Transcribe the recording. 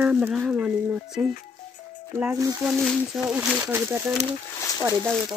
राम राम। अनि म चाहिँ लाग्नुपर्ने हुन्छ। उठ्ने कविता राम्रो। अरे दाउ।